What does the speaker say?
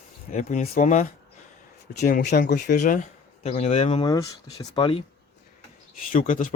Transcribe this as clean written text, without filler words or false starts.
Później słomę. Wrzuciłem mu sianko świeże. Tego nie dajemy mu już, to się spali. Ściółkę też.